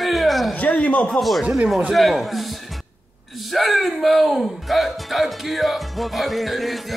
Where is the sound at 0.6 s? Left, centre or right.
Left.